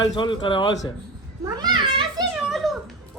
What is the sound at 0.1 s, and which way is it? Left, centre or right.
Speech, centre.